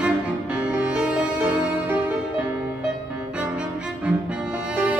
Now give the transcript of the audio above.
(no speech)